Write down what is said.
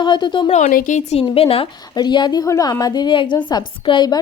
হয়তো তোমরা অনেকেই চিনবে না, রিয়াদি হলো আমাদেরই একজন সাবস্ক্রাইবার।